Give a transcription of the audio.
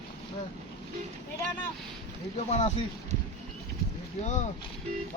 Video বানাছি, video.